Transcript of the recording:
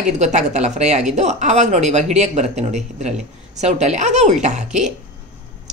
ಆಗಿದ್ದು ಗೊತ್ತಾಗುತ್ತಲ್ಲ ಫ್ರೈ ಆಗಿದ್ದು. ಆವಾಗ ನೋಡಿ ಇವಾಗ ಹಿಡಿಯೋಕ್ಕೆ ಬರುತ್ತೆ ನೋಡಿ ಇದರಲ್ಲಿ ಸೌಟಲ್ಲಿ. ಆಗ ಉಲ್ಟಾ ಹಾಕಿ.